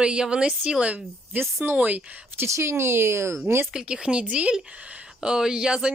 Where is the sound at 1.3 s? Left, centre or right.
Right.